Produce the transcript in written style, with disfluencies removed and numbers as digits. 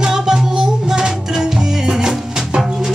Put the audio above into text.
На подлунной траве.